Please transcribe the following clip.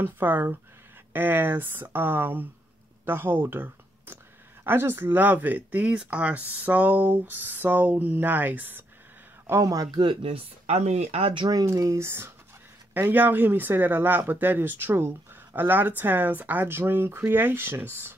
Fur as the holder. I just love it. These are so, so nice. Oh my goodness. I mean, I dream these. And y'all hear me say that a lot, but that is true. A lot of times I dream creations.